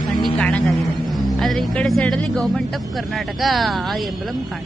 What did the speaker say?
ಕಣ್ಣಿಗೆ ಕಾಣಂಗಾಗಿದೆ. ಆದ್ರೆ ಈ ಕಡೆ ಸೈಡಲ್ಲಿ ಗೌರ್ಮೆಂಟ್ ಆಫ್ ಕರ್ನಾಟಕ ಆ ಎಂಬ್ಲಮ್ ಕಾಣ.